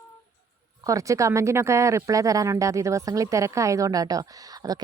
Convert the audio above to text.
കുറച്ച് കമൻറ്റിനൊക്കെ റിപ്ലൈ തരാനുണ്ട്. അത് ഈ ദിവസങ്ങളിൽ തിരക്കായതുകൊണ്ടാണ് കേട്ടോ. അതൊക്കെ.